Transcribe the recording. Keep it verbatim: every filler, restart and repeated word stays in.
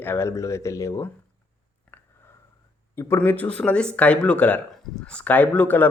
అవైలబుల్గా అయితే లేవు. ఇప్పుడు మీరు చూస్తున్నది sky blue colour. Sky blue colour.